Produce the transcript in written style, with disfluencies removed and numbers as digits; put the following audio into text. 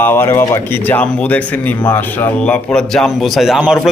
বাবারে বাবা, কি জাম্বু দেখছেন নি, মাশাআল্লাহ, পুরো জাম্বু সাইজ। আমার উপরে।